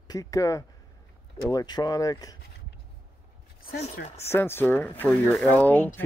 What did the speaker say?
Picca electronic sensor for your LP